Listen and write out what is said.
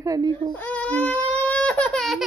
Hijo.